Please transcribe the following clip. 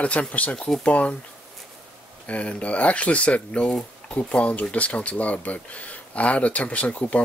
I had a 10% coupon, and I actually said no coupons or discounts allowed, but I had a 10% coupon.